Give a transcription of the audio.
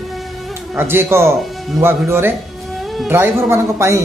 ଆଜି ଏକ ନୂଆ ଭିଡ଼ିଓରେ ଡ୍ରାଇଭରମାନଙ୍କ ପାଇଁ।